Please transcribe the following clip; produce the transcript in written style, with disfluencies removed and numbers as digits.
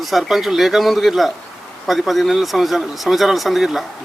సర్పంచ్ లేకముందు ఇట్లా 10-15 నెలల సంవత్సరాల సంది ఇట్లా.